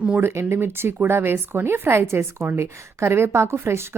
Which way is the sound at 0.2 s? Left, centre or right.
Right.